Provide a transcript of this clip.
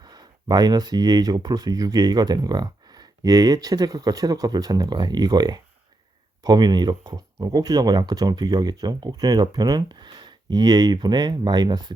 마이너스 2a제곱 플러스 6a가 되는 거야. 얘의 최대값과 최소값을 찾는 거야. 이거에. 범위는 이렇고. 그럼 꼭지점과 양끝점을 비교하겠죠. 꼭지점의 좌표는 2a분의 마이너스.